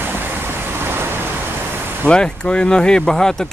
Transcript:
Легкої ноги багато.